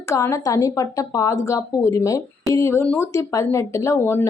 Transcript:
தனிப்பட்ட பாதுகாப்பு உரிமை பிரிவு 118ல் 1.